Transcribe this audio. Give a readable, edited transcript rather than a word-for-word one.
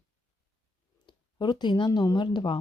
Рутина номер 2.